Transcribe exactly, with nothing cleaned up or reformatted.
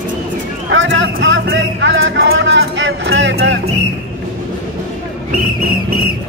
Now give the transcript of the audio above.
Für das Auflegen aller Corona-Impfschäden.